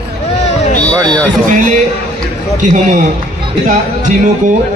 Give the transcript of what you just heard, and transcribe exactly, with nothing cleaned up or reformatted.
बढ़िया। इससे पहले कि हम टीमों को।